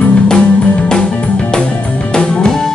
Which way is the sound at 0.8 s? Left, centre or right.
Centre.